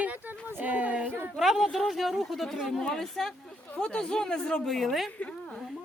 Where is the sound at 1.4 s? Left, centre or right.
Centre.